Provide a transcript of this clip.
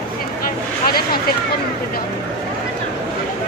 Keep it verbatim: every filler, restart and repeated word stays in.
Ada sa cellphone ko daw.